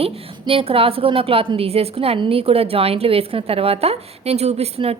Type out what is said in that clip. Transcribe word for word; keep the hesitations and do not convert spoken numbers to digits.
నేను క్రాస్గా ఉన్న క్లాత్ని తీసేసుకుని అన్నీ కూడా జాయింట్లు వేసుకున్న తర్వాత నేను చూపిస్తున్నట్టు.